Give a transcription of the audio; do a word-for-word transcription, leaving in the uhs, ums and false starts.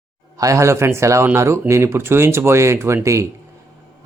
Hi hello friends, ఎలా ఉన్నారు? నేను ఇప్పుడు చూపించబోయేటువంటి.